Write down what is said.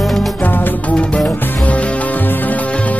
Daal Buuba.